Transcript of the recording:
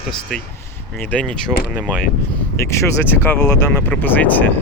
Ніде нічого немає. Якщо зацікавила дана пропозиція,